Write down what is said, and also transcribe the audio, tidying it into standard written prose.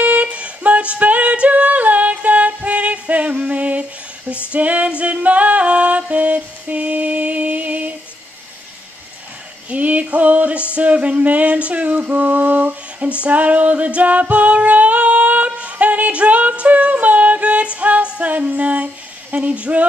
Much better do I like that pretty fair maid who stands at my bed feet. He called his servant man to go and saddle the dapple roan, and he drove to Margaret's house that night, and he drove.